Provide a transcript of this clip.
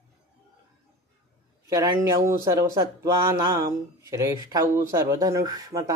शरण्यौ सर्वसत्त्वानां श्रेष्ठौ सर्वधनुष्मताम्.